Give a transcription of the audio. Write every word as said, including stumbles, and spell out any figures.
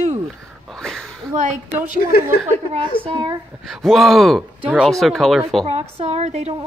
Dude, like, don't you want to look like a rock star? Whoa! They're all so Don't you wanna look like a colorful. rock star? They don't.